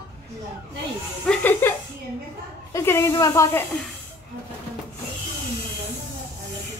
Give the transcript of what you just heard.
There you go. It's getting into my pocket.